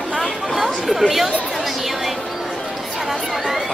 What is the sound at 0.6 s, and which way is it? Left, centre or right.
Chatter, centre.